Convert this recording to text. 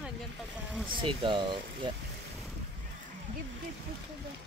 Seagull. Yeah. Give, give food to the.